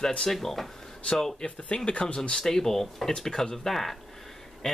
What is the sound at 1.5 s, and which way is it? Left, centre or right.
Speech, left.